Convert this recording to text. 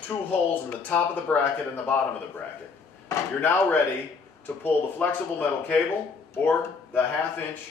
Two holes in the top of the bracket and the bottom of the bracket. You're now ready to pull the flexible metal cable or the 1/2 inch.